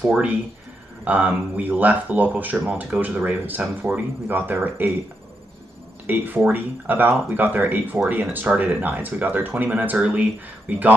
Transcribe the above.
40. We left the local strip mall to go to the rave at 7:40. We got there at 8:40 about. We got there at 8:40 and it started at 9. So we got there 20 minutes early. We got